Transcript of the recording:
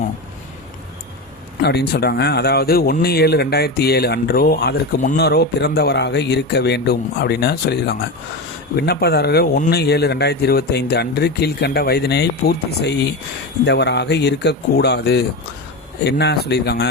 அப்படின்னு சொல்கிறாங்க. அதாவது 1/7/2007 அன்றோ அதற்கு முன்னரோ பிறந்தவராக இருக்க வேண்டும் அப்படின்னு சொல்லியிருக்காங்க. விண்ணப்பதாரர்கள் 1/7/2025 அன்று கீழ்கண்ட வயதினை பூர்த்தி செய்தவராக இருக்கக்கூடாது. என்ன சொல்லியிருக்காங்க?